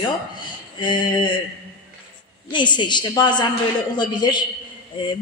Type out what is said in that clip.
Neyse işte bazen böyle olabilir.